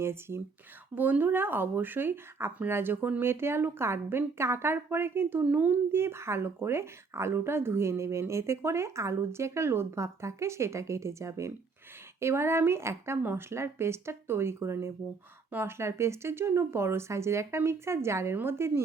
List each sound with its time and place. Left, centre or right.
0.0 s speech: right